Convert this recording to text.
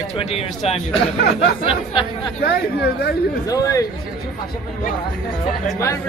20 years' time, you're gonna Thank you, thank you. Zoe.